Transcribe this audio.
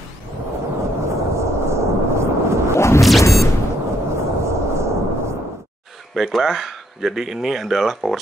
Baiklah, jadi ini adalah power